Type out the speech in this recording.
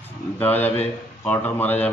দেওয়া যাবে, পাউডার মারা যাবে।